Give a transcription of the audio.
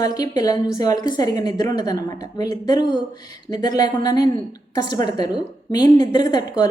వాళ్ళకి, పిల్లల్ని చూసే వాళ్ళకి సరిగా నిద్ర ఉండదు అనమాట. వీళ్ళిద్దరూ నిద్ర లేకుండానే కష్టపడతారు. మెయిన్ నిద్రకు తట్టుకోవాలి.